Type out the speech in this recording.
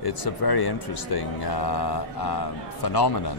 It's a very interesting phenomenon.